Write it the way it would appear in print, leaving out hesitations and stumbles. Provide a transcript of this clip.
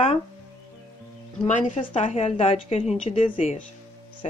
manifestar a realidade que a gente deseja, certo?